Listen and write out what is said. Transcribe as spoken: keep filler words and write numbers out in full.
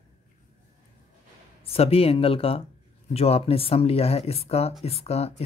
सभी एंगल का जो आपने सम लिया है, इसका इसका।